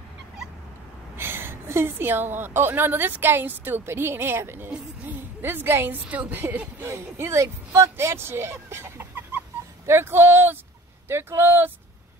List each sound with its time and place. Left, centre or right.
1.1 s a woman's voice: right